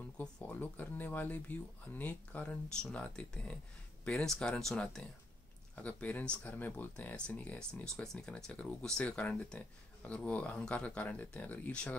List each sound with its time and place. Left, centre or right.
0.4 s speech: left